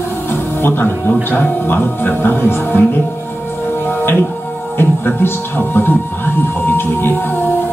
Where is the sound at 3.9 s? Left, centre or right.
Left.